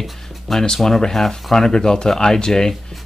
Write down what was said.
minus 1 over half Kronecker delta ij.